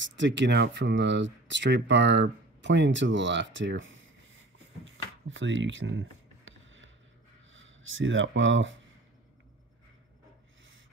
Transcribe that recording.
Sticking out from the straight bar, pointing to the left here. Hopefully you can see that well.